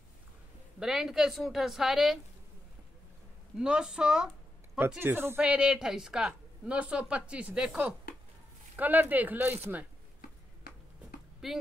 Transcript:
Brand के suit है सारे। 925 रुपए रेट है इसका, 925। देखो कलर देख लो इसमें।